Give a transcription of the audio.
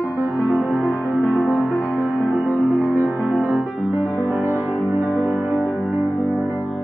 (no speech)